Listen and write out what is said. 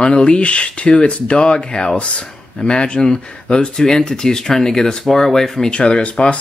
On a leash to its doghouse. Imagine those two entities trying to get as far away from each other as possible.